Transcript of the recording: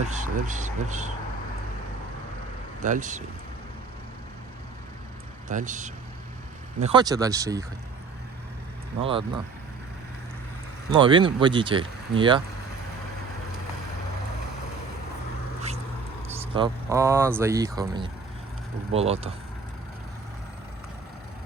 Дальше, дальше, дальше. Дальше. Дальше. Не хоче дальше їхати. Ну ладно. Ну, він водитель, не я. Став. А, заїхав мені в болото.